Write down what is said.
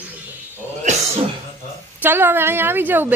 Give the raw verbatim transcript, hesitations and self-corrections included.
ચાલો, હવે અહીંયા આવી જાવ.